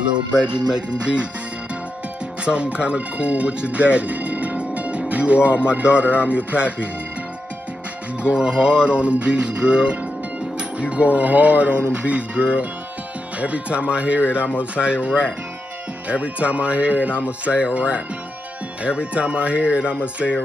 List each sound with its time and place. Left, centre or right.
0.4 s music: right
2.4 s speech: right
8.2 s music: right
10.8 s speech: right